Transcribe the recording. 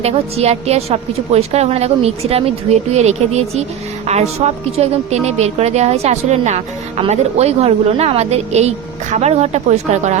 দেখো চেয়ার টিয়ার সব কিছু পরিষ্কার। ওখানে দেখো মিক্সিটা আমি ধুয়ে টুয়ে রেখে দিয়েছি, আর সব কিছু একদম টেনে বের করে দেওয়া হয়েছে। আসলে না, আমাদের ওই ঘরগুলো না, আমাদের এই খাবার ঘরটা পরিষ্কার করা।